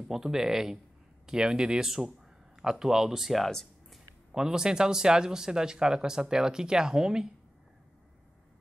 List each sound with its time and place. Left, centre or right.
0.1 s speech: centre
3.4 s a sound: centre
4.3 s speech: centre